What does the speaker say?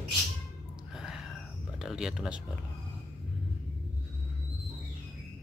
Nah, padahal dia tunas baru.